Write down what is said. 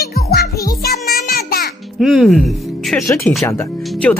这个花瓶像妈妈的。嗯，确实挺像的，就。